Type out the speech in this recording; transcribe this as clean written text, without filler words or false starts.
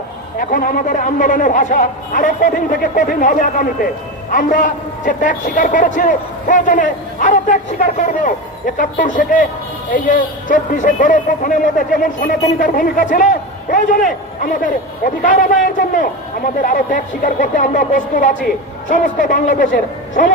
এখন আমাদের আন্দোলনের ভাষা আরো কঠিন থেকে কঠিন হবে আগামীতে। আমরা যে ত্যাগ স্বীকার করেছি, প্রয়োজনে আরো ত্যাগ স্বীকার করব। ৭১ থেকে এই যে ২৪-এ গণঅভ্যুত্থানের মধ্যে যেমন সনাতনীদের ভূমিকা ছিল, প্রয়োজনে আমাদের অধিকার আদায়ের জন্য আমাদের আরো ত্যাগ স্বীকার করতে আমরা প্রস্তুত আছি। সমস্ত বাংলাদেশের।